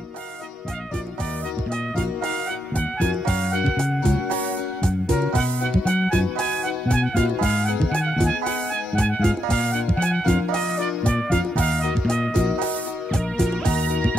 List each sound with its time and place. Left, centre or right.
3.0 s music: centre
8.5 s music: left; by 13.6 s centre
13.7 s music: left